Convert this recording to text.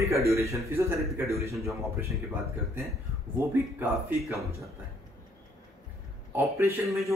का duration, physiotherapy का duration जो हम ऑपरेशन की बात करते हैं वो भी काफ़ी कम हो जाता है। ऑपरेशन में जो